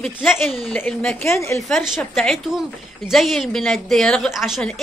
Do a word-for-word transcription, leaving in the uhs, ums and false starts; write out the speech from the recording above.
بتلاقي المكان الفرشة بتاعتهم زي المنديه، عشان.